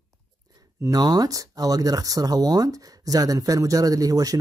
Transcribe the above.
not، أو أقدر اختصرها won't، زائدا الفعل المجرد اللي هو شنو؟